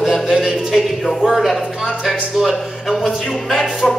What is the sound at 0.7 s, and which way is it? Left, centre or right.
Speech, centre.